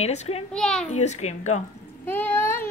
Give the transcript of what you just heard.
Me to scream? Yeah. You scream. Go.